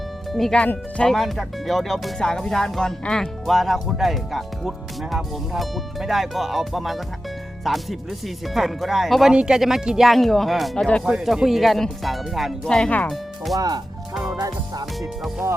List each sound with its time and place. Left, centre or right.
0.3 s speech: centre
0.6 s speech: centre
1.1 s speech: centre
13.6 s speech: right